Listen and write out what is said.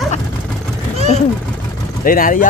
Đi nè, đi vô.